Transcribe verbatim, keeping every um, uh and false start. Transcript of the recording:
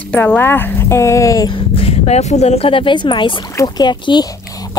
Pra lá, é, vai afundando cada vez mais, porque aqui